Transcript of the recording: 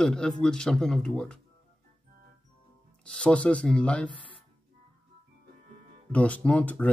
Heavyweight champion of the world. Success in life does not.